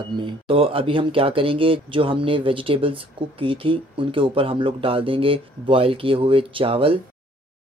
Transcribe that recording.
में। तो अभी हम क्या करेंगे, जो हमने वेजिटेबल्स कुक की थी उनके ऊपर हम लोग डाल देंगे बॉयल किए हुए चावल।